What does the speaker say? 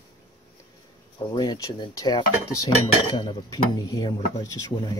a wrench and then tap it. This hammer is kind of a puny hammer, but it's just one I